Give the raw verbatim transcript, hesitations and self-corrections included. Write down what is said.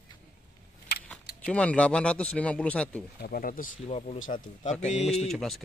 Cuman delapan ratus lima puluh satu. delapan ratus lima puluh satu. Tapi Pakai mimis tujuh belas.